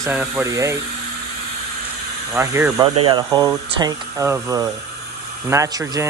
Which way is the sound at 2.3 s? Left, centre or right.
Centre.